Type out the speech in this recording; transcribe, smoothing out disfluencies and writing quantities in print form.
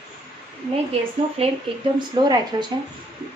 મેં ગેસનો ફ્લેમ એકદમ સ્લો રાખ્યો છે.